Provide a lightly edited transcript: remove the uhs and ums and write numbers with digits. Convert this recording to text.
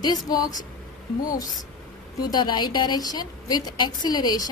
This box moves to the right direction with acceleration.